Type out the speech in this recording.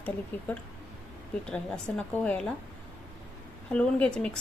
एकीकडं पीठ राहील, असं नको व्हायला. हलवून घ्यायचं, मिक्स.